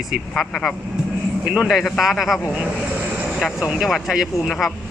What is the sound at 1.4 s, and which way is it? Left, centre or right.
Speech, centre.